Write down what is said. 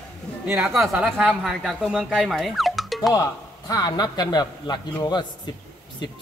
นี่นะก็สารคามห่างจากตัวเมืองไกลไหม ก็ถ้านับกันแบบหลักกิโลก็10